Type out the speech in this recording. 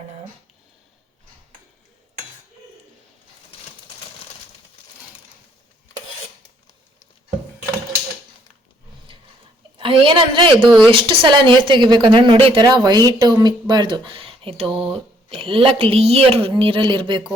ಏನಂದರೆ ಇದು ಎಷ್ಟು ಸಲ ನೀರು ತೆಗಿಬೇಕಂದ್ರೆ ನೋಡಿ, ಈ ಥರ ವೈಟು ಮಿಕ್ಕಬಾರ್ದು, ಇದು ಎಲ್ಲ ಕ್ಲಿಯರ್ ನೀರಲ್ಲಿ ಇರಬೇಕು.